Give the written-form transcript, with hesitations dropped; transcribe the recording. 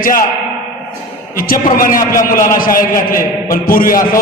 त्यांच्या इच्छेप्रमाणे आपल्या मुलाला शाळेत घातले. पण पूर्वी असं.